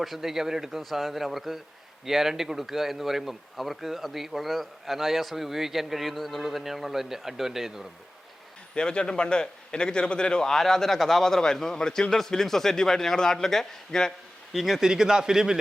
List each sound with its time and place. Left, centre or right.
0.0 s a man's voice: centre
8.7 s speech: centre
14.5 s a man's voice: centre
14.8 s a man's voice: centre